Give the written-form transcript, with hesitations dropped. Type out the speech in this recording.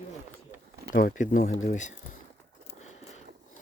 Давай під ноги дивись.